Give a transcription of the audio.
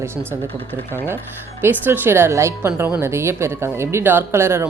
Collections வந்து கொடுத்துருக்காங்க. Pastel ஷேடை like பண்ணுறவங்க நிறைய பேர் இருக்காங்க. எப்படி டார்க் கலரை.